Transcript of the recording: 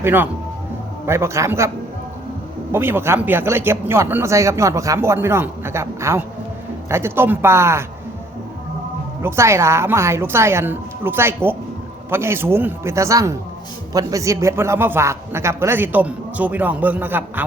พี่น้อง ใบมะขามครับ บ่มีมะขามเปียกก็เลยเก็บยอดมันมาใส่ครับยอดมะขามอ่อนพี่น้องนะครับเอา แต่จะต้มปลา ลูกไส้ล่ะเอามาให้ลูกไส้อันลูกไส้กกพ่อใหญ่สูงเป็นตาสั่งเพิ่นไปซีดเบ็ดเพิ่นเอามาฝากนะครับก็เลยสิต้มสู่พี่น้องเบิ่งนะครับเอา